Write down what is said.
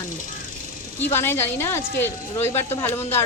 আনবো। কি বানাই জানি না, আজকে রবিবার তো ভালো মন্দ।